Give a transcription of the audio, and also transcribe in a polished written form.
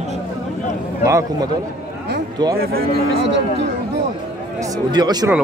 معاكم هذول؟ بتوع؟ ودي عشرة.